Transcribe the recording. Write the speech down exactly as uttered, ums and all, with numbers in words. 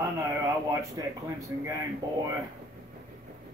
I know. I watched that Clemson game, boy.